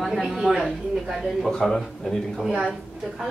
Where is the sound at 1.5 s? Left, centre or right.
Centre.